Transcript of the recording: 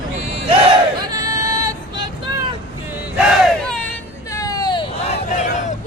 Bharat Mata key. Vande.